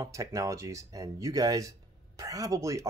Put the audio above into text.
Technologies, and you guys probably